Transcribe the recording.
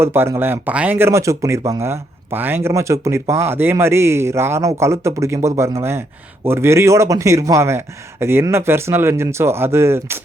பாருங்களேன், பயங்கரமாக சோக் பண்ணியிருப்பாங்க, பயங்கரமாக சோக் பண்ணியிருப்பான். அதே மாதிரி ராணவ் கழுத்தை பிடிக்கும்போது பாருங்களேன், ஒரு வெறியோடு பண்ணியிருப்பான் அவன். அது என்ன பர்சனல் வெஞ்சன்ஸோ அது.